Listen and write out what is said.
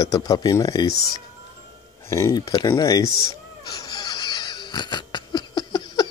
Pet the puppy nice. Hey, you pet her nice.